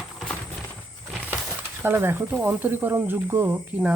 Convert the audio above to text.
তাহলে দেখো তো অন্তরীকরণযোগ্য কি না।